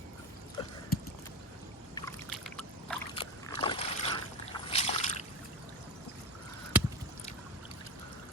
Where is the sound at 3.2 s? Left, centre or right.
Centre.